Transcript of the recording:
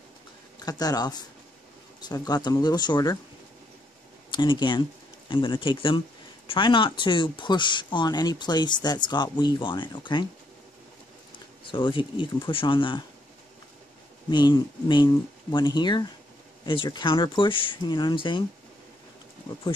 Cut that off. So I've got them a little shorter. And again, I'm going to take them. Try not to push on any place that's got weave on it, okay? So if you can push on the main one here as your counter push, you know what I'm saying? Or push.